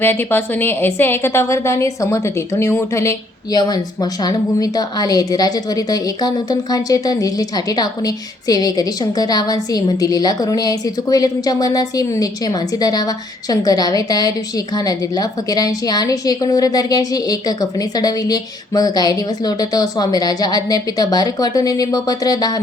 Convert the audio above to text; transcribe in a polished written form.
व्याधीपासून. ऐसे ऐकता वरदानी समर्थ तेथून उठले. यवन स्मशानभूमीत आले. ते राजा त्वरित एका नूतन खांचेत निजले छाटी टाकुनी. सेवेकरी शंकररावांसी म्हणती लीला करुणी ऐसी चुकवेले तुमच्या मरणासी निश्चय मानसी धरावा. शंकररावे त्या दिवशी खाना दिला फकीरांशी आणि शेकनूर दर्ग्याशी एक कफनी चढविली. मग काही दिवस लोटत स्वामी राजा आज्ञापित बारक वाटून निंबपत्र 10.